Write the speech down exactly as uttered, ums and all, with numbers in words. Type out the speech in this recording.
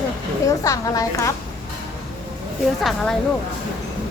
ติวสั่งอะไรครับ ติวสั่งอะไรลูก